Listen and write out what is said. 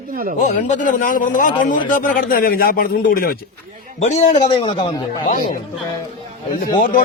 ஓ 80 நாங்க பிறந்து 90 தேப்பனை கடத்த யாழ்ப்பாணம் துண்டு குடியில வச்சு. வெளிநாடு கதை உனக்கு வந்து வாங்க. போட்டோ.